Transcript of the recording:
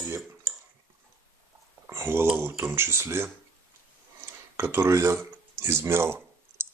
И голову в том числе, которую я измял.